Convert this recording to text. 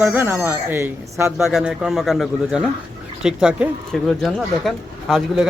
করবেন আমার এই ছাদ বাগানের কর্মকাণ্ডগুলো যেন ঠিক থাকে সেগুলোর জন্য। দেখেন হাঁসগুলো।